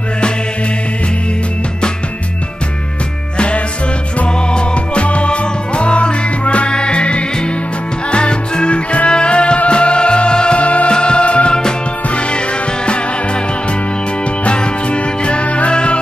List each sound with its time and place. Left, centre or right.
3.3 s music: left
14.4 s music: left